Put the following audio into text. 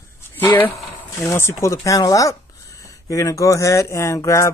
Here, and once you pull the panel out, you're going to go ahead and grab